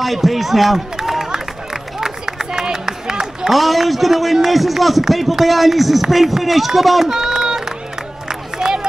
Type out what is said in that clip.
Piece now. Oh, who's going to win this? There's lots of people behind. It's a sprint finish. Come on.